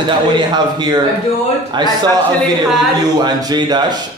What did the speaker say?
That one you have here. I don't. I saw a video with you and J Dash.